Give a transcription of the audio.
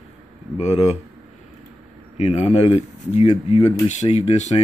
But you know, I know that you had received this